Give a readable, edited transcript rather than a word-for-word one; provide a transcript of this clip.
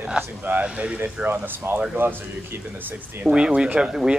Interesting vibe. Maybe they throw on the smaller gloves, or you're keeping the 16 We